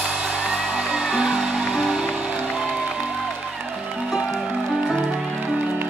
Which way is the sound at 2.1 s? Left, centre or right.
Right.